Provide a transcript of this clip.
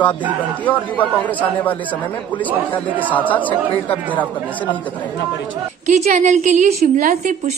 जवाबदेही बनती है और युवा कांग्रेस आने वाले समय में पुलिस मुख्यालय के साथ साथ सेक्रेटरीट का भी घेराव करने से नहीं कतराएगी। की चैनल के लिए शिमला से।